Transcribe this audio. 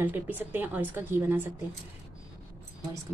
के पी सकते हैं और इसका घी बना सकते हैं। और इसका।